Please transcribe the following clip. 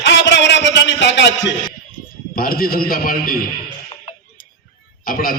આ આપણા વડાપ્રધાનની તાકાત છે. ભારતીય જનતા પાર્ટી આપણા.